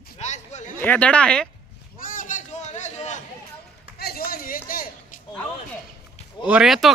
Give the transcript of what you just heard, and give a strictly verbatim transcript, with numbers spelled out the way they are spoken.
ये दड़ा है और ये तो।